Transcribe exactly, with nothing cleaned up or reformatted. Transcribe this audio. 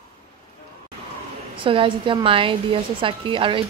চ' গাইজ, এতিয়া মায়ে দি আছে চাকি আৰু।